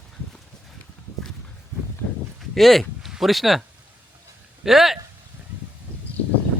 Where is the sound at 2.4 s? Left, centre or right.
Centre.